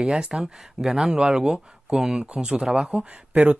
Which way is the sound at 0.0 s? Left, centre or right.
Centre.